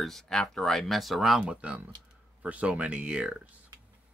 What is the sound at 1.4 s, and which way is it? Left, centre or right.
Speech, centre.